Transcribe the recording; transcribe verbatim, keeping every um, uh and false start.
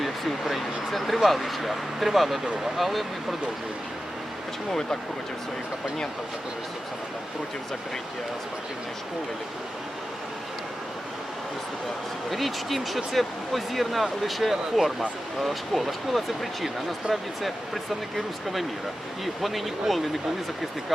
Всю Україну. Це тривалий шлях, тривала дорога, але ми продовжуємо. Почему вы так против своих оппонентов, которые, собственно, там против закрытия спортивной школы или клуба? Выступают сегодня? Річ в тім, що це позірна лише форма е, школа. Школа — це причина. Насправді це представники руського міра. І вони ніколи не були захисниками.